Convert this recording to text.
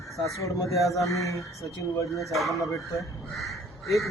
सासवडमध्ये आज आम्ही सचिन वडणे साहेबांना भेटतोय. एक.